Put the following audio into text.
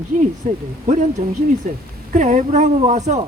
정신이 있어야 돼요. 그런 정신이 있어요. 그래 에브라함 와서.